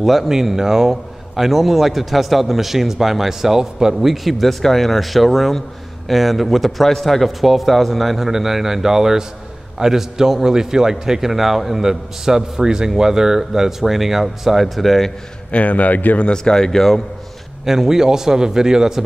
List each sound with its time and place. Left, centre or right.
0.0 s a man's voice: centre
15.5 s a man's voice: left
16.2 s speech: centre
17.6 s a man's voice: centre